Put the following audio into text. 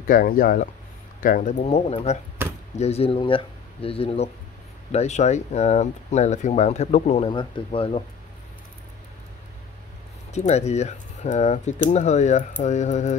Càng dài lắm, càng tới 41 anh em ha. Dây zin luôn nha, dây zin luôn. Đáy xoáy, này là phiên bản thép đúc luôn em ha, tuyệt vời luôn. Chiếc này thì cái kính nó hơi hơi hơi hơi.